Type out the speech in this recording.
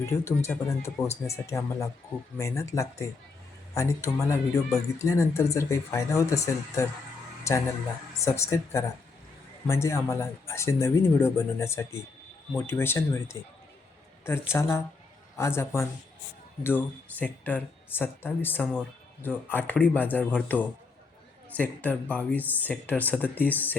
Video तुमच्यापर्यंत पोहोचण्यासाठी आम्हाला खूप मेहनत लागते आणि तुम्हाला व्हिडिओ बघितल्यानंतर जर काही फायदा होत असेल तर चॅनलला सबस्क्राईब करा, म्हणजे आम्हाला असे नवीन व्हिडिओ बनवण्यासाठी मोटिवेशन मिळते. तर चला, आज आपण जो सेक्टर 27 समोर जो आठवडी बाजार भरतो, सेक्टर 22, सेक्टर 37.